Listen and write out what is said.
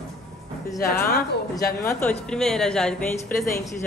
Já me matou de primeira, já ganhei de presente já.